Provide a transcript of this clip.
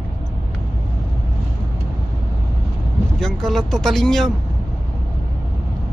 Diyan ka lang tatalinyam.